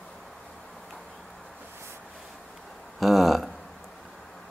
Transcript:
Ha.